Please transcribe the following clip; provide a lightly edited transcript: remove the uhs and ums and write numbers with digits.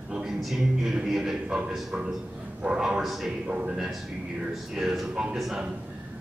Will continue to be a big focus for our state over the next few years is a focus on